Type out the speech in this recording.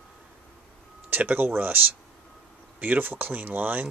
Typical Russ. Beautiful clean lines.